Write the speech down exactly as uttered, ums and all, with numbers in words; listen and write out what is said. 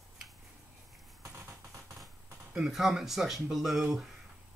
In the comment section below.